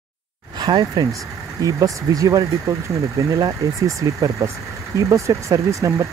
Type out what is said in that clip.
Hi friends, ఈ bus Vijayawada డిపోకి చెందిన వెన్నెల AC sleeper bus. ఈ బస్ యొక్క సర్వీస్ నెంబర్.